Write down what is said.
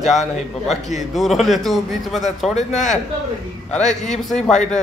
जा नहीं बाबा की दूर हो ले तू, बीच में तो छोड़ी ना। अरे ईब से ही फाइट है।